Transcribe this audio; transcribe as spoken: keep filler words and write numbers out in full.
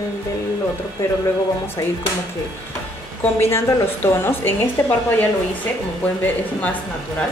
Del otro, pero luego vamos a ir como que combinando los tonos. En este párpado ya lo hice, como pueden ver es más natural.